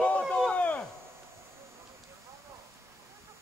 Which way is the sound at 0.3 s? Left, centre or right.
Centre.